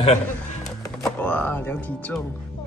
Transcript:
哇，量体重。